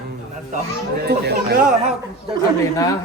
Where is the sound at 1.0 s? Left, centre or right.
Right.